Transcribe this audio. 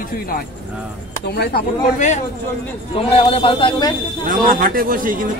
কিছুই নয়। তোমরাই সাপোর্ট করবে, তোমরাই আমাদের পাশে থাকবে। আমরা হাটে বসি কিন্তু।